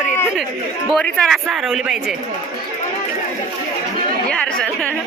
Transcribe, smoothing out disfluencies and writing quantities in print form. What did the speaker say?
बोरीचा रस्ता हरवली पाहिजे. ये हर्षल.